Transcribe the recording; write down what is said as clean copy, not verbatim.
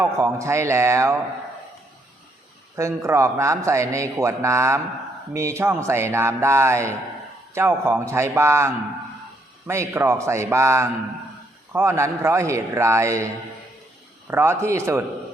ของใช้แล้ว พึงกรอกน้ำใส่ในขวดน้ำมีช่องใส่น้ำได้ เจ้าของใช้บ้าง ไม่กรอกใส่บ้าง ข้อนั้นเพราะเหตุไร เพราะที่สุด